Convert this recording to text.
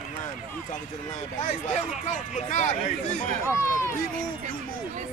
Lineman. You talking to the linebacker. Hey, stay with Coach Makai. He move, you move.